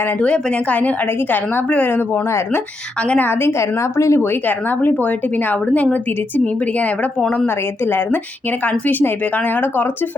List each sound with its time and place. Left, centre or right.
0.2 s a woman's voice: left
1.6 s a woman's voice: left
1.9 s a woman's voice: left
3.6 s a woman's voice: left
4.3 s a woman's voice: left
7.4 s a woman's voice: left